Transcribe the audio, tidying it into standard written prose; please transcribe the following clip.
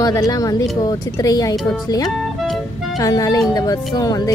அதெல்லாம் வந்து இப்போது சித்திரை ஆகிப்போச்சு இல்லையா, அதனால் இந்த வருஷம் வந்து.